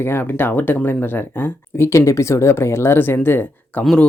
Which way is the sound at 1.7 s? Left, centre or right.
Left.